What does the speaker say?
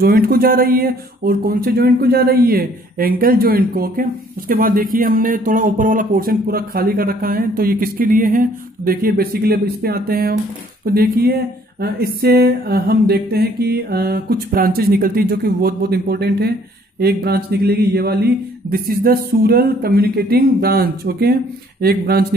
Joint को जा रही है और कौन से जॉइंट को जा रही है, एंकल जॉइंट को। ओके, उसके बाद देखिए हमने थोड़ा ऊपर वाला पोर्शन पूरा खाली कर रखा है, तो ये किसके लिए है, तो देखिए बेसिकली अब इस पे आते हैं हम। तो देखिए इससे हम देखते हैं कि कुछ ब्रांचेज निकलती है जो कि बहुत बहुत इंपॉर्टेंट है। एक ब्रांच निकलेगी ये वाली, this is the sural communicating branch. Okay, एक ब्रांच।